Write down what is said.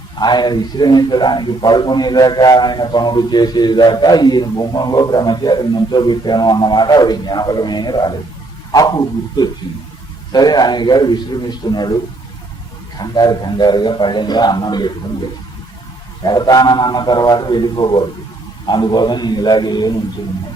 ఆయన విశ్రమించడానికి పడుకునేదాకా, ఆయన పనులు చేసేదాకా ఈయన గుమ్మంలో బ్రహ్మచారిని నుంచోబెట్టాను అన్నమాట ఆవిడ జ్ఞాపకమే రాలేదు. అప్పుడు గుర్తొచ్చింది, సరే ఆయన గారు విశ్రమిస్తున్నాడు, కంగారు కంగారుగా పళ్ళెంగా అన్నం పెట్టుకుని పెడతానని అన్న తర్వాత వెళ్ళిపోకూడదు, అందుకోసం నేను ఇలాగే నుంచున్నాను.